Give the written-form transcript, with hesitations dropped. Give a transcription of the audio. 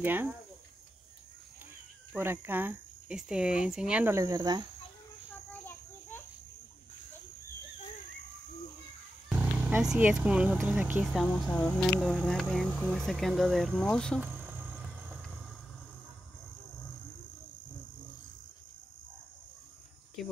Ya. Por acá, enseñándoles, ¿verdad? Así es como nosotros aquí estamos adornando, ¿verdad? Vean cómo está quedando de hermoso. Qué